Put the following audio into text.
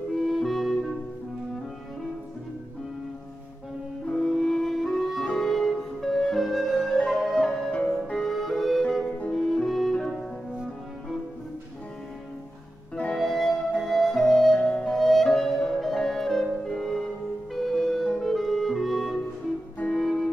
(no speech)